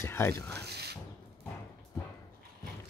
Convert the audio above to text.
Haydi bakalım.